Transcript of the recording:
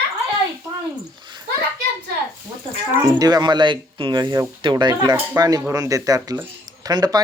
दिव्या मला एक तेवढा एक ग्लास पाणी भरून दे त्यातलं थंड पाणी.